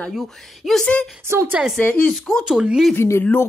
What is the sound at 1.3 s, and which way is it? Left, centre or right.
Speech, right.